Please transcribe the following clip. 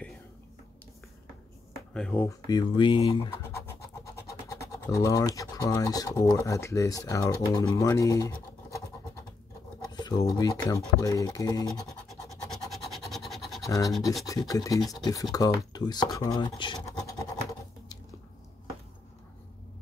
I hope we win a large prize or at least our own money, so we can play again. And this ticket is difficult to scratch.